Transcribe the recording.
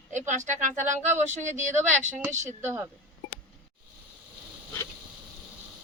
এই 5টা কাঁচা লঙ্কা ওর সঙ্গে দিয়ে দেবো, একসঙ্গে সিদ্ধ হবে।